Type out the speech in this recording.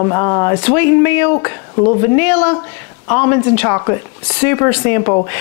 Sweetened milk, a little vanilla, almonds and chocolate. Super simple.